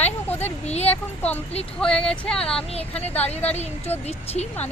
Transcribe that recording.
যাই হোক, ওদের বিয়ে এখন কমপ্লিট হয়ে গেছে, আর আমি এখানে দাঁড়িয়ে দাঁড়িয়ে ইন্ট্রো দিচ্ছি।